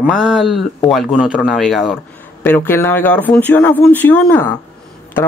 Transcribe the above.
Normal o algún otro navegador. Pero que el navegador funciona, funciona.